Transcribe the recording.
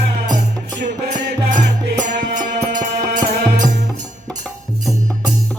शुक्र दातेआ।